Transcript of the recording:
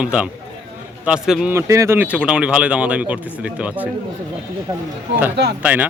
দাম তো আজকে টেনে তো নিচ্ছে, মোটামুটি ভালোই দামাদামি করতেছে দেখতে পাচ্ছি, তাই না?